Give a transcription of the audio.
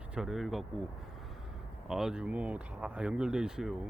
기차 레일 갖고 아주 뭐 다 연결돼 있어요.